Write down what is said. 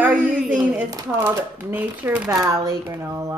Are using is called Nature Valley granola.